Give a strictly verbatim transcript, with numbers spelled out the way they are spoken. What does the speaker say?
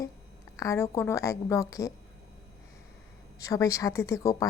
আরও কোনো এক ব্লকে। সবাই সাথে থেকো।